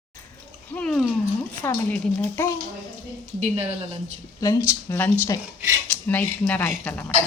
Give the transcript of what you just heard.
Family dinner time. Dinner ಅಲ್ಲ, lunch. Lunch time. Night dinner ಆಯ್ತಲ್ಲ madam.